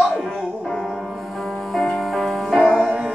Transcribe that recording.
My.